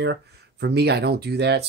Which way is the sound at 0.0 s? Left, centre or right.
Right.